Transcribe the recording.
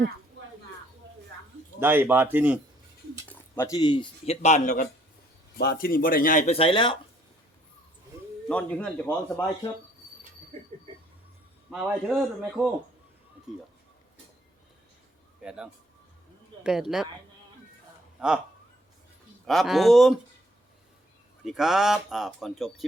ได้บาดที่นี่ บาดที่นี่เฮ็ดบ้านแล้วก็ บาดที่นี่บ่ได้ย้ายไปไสแล้ว นอนอยู่เฮือนเจ้าของสบายเชิบ มาไว้เถิดรถแมคโคร ที่เหรอ 8 แล้ว 8 แล้ว อ้าว ครับผม สวัสดีครับ ก่อนจบคลิป